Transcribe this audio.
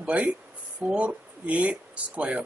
By 4a square.